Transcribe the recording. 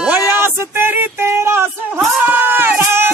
ओ आस तेरी तेरा सहारा।